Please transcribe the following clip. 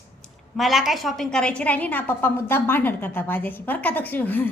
मला काय शॉपिंग करायची राहिली ना, पप्पा मुद्दाम भांडण करतात माझ्याशी बरं का दक्षू.